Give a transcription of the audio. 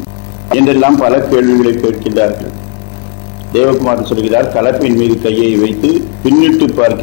என்றெல்லாம் பல கேள்விகளை கேட்கின்றார்கள். தேவகுமார் சொல்கிறார், கலப்பின் மீது கையை வைத்து பின்னிட்டு பார்க்க.